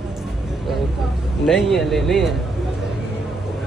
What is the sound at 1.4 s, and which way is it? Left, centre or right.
Speech, centre.